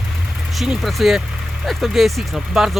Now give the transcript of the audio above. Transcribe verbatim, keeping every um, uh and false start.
Silnik pracuje jak to G S X, no bardzo.